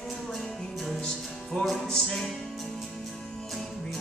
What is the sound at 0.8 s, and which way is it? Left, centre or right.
Music, centre.